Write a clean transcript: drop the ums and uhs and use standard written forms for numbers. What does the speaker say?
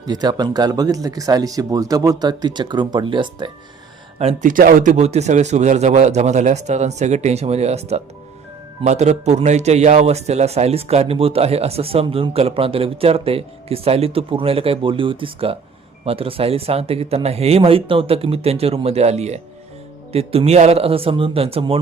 जिथे आपण काल बघितलं की सायलीशी बोलता बोलता ती चक्करून पडली असते आणि तिच्या अवतीभोवती सगळे सुभेदार जमा जमा झाले असतात आणि सगळे टेन्शनमध्ये असतात. मात्र पूर्णाईच्या या अवस्थेला सायलीच कारणीभूत आहे असं समजून कल्पना त्याला विचारते की सायली, तू पूर्णाईला काही बोलली होतीस का? मात्र सायली सांगते की त्यांना हेही माहीत नव्हतं की मी त्यांच्या रूममध्ये आली आहे. ते तुम्ही आलात असं समजून त्यांचं मन.